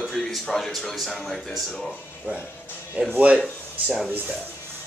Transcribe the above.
The previous projects really sounded like this at all. Right. And what sound is that?